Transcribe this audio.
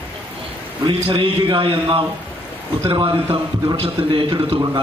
വിളിച്ചറിയിക്കുക എന്ന ഉത്തരവാദിത്തം പ്രതിപക്ഷത്തിന്റെ ഏറ്റെടുത്തുകൊണ്ടാണ്.